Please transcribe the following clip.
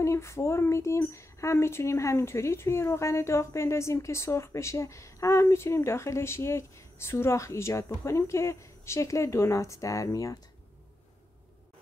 فرم می‌دیم. هم می‌تونیم همینطوری توی روغن داغ بندازیم که سرخ بشه، هم می‌تونیم داخلش یک سوراخ ایجاد بکنیم که شکل دونات در میاد.